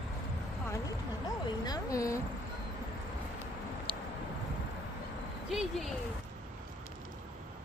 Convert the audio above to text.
पानी ठंडा होई ना। जी जी।